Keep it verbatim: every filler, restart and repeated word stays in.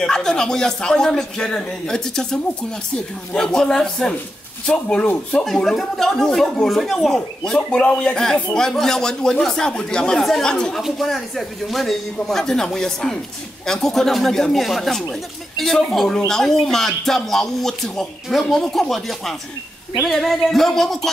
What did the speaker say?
Adɛn na moyɛ saa? Ɔnyɛ me pɛ dɛ meyɛ. Ɛti kyɛ sɛ mo collapse adwuma no. Yɛ collapse. Sobolo, sobolo, sobolo, sobolo awo yɛ kyekye fo. Wɔn wɔn wɔn sɛ abodua ba. Wate. Akokɔ naa ne sɛ tutu mu na eyi kɔma. Adɛn na moyɛ saa? Nkokɔ na mo yɛ nkokɔ no so ɛ. Sobolo. Na wo ma da mo awowo te hɔ. Na emu ɔmo kɔ bɔdeɛ kwan so. Na emu ɔmo kɔ.